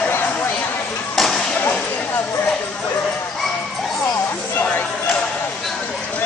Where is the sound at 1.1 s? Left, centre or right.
Centre.